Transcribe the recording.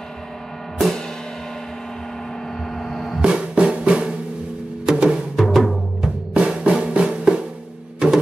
(no speech)